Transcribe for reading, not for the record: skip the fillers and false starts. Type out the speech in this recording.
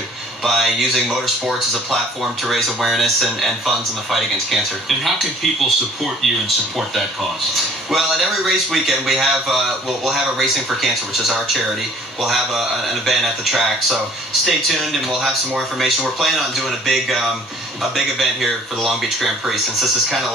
By using motorsports as a platform to raise awareness and funds in the fight against cancer. And how can people support you and support that cause? Well, at every race weekend, we'll have a Racing for Cancer, which is our charity. We'll have an event at the track, so stay tuned and we'll have some more information. We're planning on doing a big event here for the Long Beach Grand Prix, since this is kind of